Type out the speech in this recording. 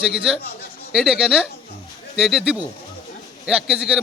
কি যে এইটা কেনে তো এটা দিব 1 কেজি করে।